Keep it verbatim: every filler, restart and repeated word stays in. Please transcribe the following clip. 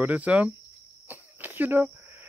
Buddhism, you know.